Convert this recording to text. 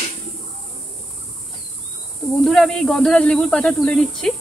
তো বন্ধুরা, আমি এই গন্ধরাজ লেবুর পাতা তুলে নিচ্ছি।